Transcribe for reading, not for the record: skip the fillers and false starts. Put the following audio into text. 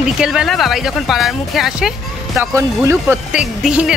বিকেলবেলা বাবাই যখন পাড়ার মুখে আসে তখন ভুলু প্রত্যেক দিন।